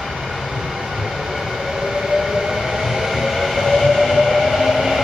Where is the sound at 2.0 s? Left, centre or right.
Centre.